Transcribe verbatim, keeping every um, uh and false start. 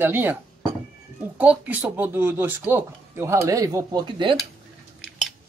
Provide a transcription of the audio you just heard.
Panelinha. O coco que sobrou dos dois cocos, eu ralei e vou pôr aqui dentro.